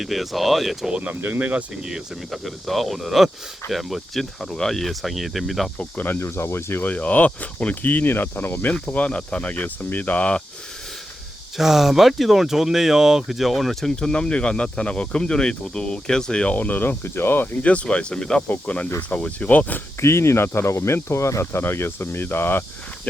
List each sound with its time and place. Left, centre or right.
0.0 s speech: centre
0.9 s speech: right
2.3 s speech: centre
6.0 s speech: left
6.8 s speech: left
8.9 s speech: left
11.5 s speech: centre
14.0 s speech: centre
16.6 s speech: left
17.6 s speech: left
18.4 s speech: left
20.0 s speech: left
20.7 s speech: left
21.6 s speech: left